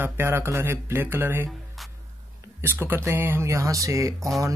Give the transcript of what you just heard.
प्यारा कलर है, black colour है। इसको करते हैं हम यहाँ से ऑन।